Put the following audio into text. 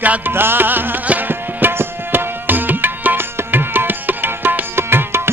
गद्दा।